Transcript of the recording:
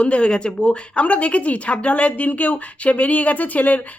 সন্ধে হয়ে গেছে। বউ আমরা দেখেছি ছাদ ঢালাইয়ের দিনকেও সে বেরিয়ে গেছে ছেলের।